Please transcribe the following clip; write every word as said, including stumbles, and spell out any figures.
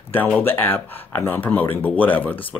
Download the app. I know I'm promoting, but whatever. That's what